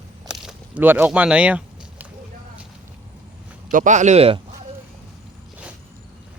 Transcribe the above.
ลวดออกมาไหนอะ ตัวปะเลยเหรอ?